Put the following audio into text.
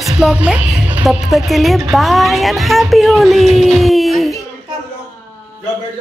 Blog में। तब तक के लिए bye and happy Holi.